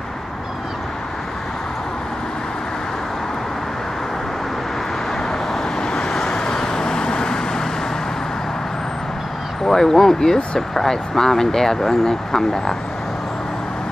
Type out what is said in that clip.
Boy, won't you surprise Mom and Dad when they come back.